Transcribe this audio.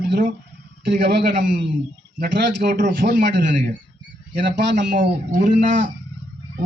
ಇದ್ರು. ತಿರ್ಗಿ ಅವಾಗ ನಮ್ಮ ನಟರಾಜ್ ಗೌಡರು ಫೋನ್ ಮಾಡಿದ್ರು ನನಗೆ, ಏನಪ್ಪ ನಮ್ಮ ಊರಿನ.